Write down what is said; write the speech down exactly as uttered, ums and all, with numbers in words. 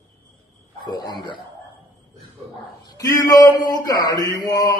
for hunger. Kí ló mú gàrí wọn?